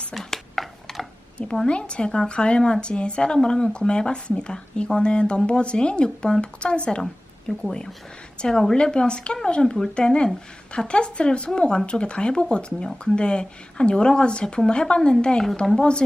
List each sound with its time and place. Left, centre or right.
0.1 s a sound: centre
1.6 s speech: left
7.0 s speech: centre